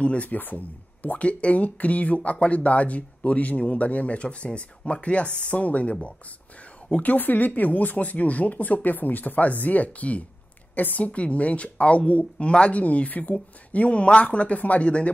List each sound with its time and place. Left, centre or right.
0.0 s speech: left
7.0 s a woman's voice: left
11.1 s speech: left